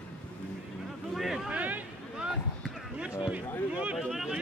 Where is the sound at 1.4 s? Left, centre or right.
Right.